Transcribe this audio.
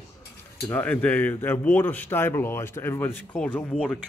You know, and they're water stabilized. Everybody calls it water.